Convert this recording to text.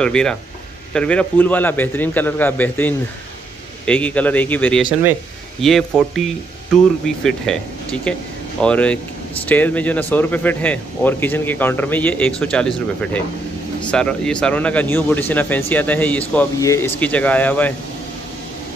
टरवेरा फूल वाला बेहतरीन कलर का, बेहतरीन एक ही कलर एक ही वेरिएशन में, ये 42 रुपये फिट है, ठीक है। और स्टेयर में जो है ना 100 रुपये फिट है और किचन के काउंटर में ये 140 रुपये फिट है। ये सारोना का न्यू बोडिसिना फैंसी आता है, इसको अब ये इसकी जगह आया हुआ है।